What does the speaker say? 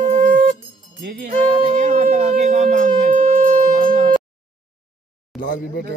लीजिए यहाँ हाथ लगा के मांग में लाल भी बैठे।